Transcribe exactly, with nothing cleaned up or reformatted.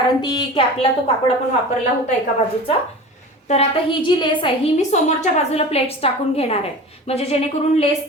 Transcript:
कारण ती कॅपला तो कापड आपण वापरला होता एका बाजूचा. तर आता ही जी लेस आहे, ही मी समोरच्या बाजूला प्लेट्स टाकून घेणार आहे, म्हणजे जेणेकरून लेस.